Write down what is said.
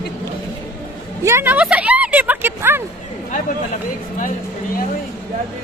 Yan, ako sa yan, di makitaan. Ay, pag malaki, smile.